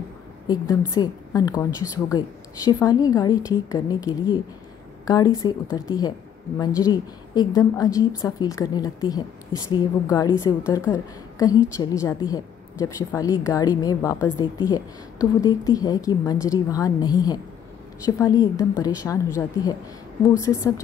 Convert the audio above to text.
एकदम से अनकॉन्शियस हो गई। शेफाली गाड़ी ठीक करने के लिए गाड़ी से उतरती है। मंजरी एकदम अजीब सा फील करने लगती है, इसलिए वो गाड़ी से उतरकर कहीं चली जाती है। जब शेफाली गाड़ी में वापस देखती है तो वो देखती है कि मंजरी वहाँ नहीं है। शेफाली एकदम परेशान हो जाती है। वो उसे सब